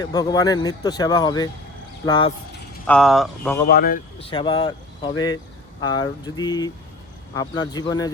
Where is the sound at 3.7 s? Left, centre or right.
Left.